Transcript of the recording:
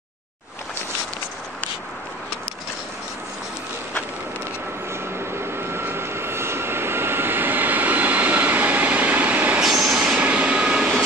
(no speech)